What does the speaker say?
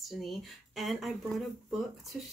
Destiny, and I brought a book to